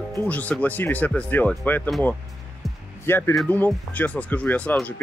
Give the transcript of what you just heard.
Тут же согласились это сделать. Поэтому я передумал, честно скажу, я сразу же